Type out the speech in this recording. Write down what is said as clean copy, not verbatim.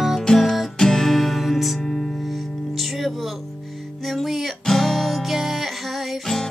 On the ground. Dribble, then we all get high.